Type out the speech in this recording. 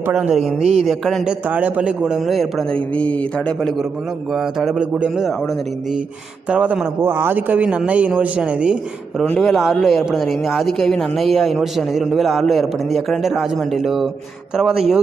ఏర్పడడం జరిగింది. ఇది ఎక్కడంటే తాడేపల్లిగూడెంలో ఏర్పడడం జరిగింది. తాడేపల్లిగూడెంలో అవడం జరిగింది. తర్వాత మనకు ఆదికవి నన్నయ్య యూనివర్సిటీ అనేది 2006లో ఏర్పడడం జరిగింది. ఆదికవి నన్నయ్య యూనివర్సిటీ అనేది 2006లో ఏర్పడింది. ఎక్కడంటే రాజమండ్రిలో. తర్వాత.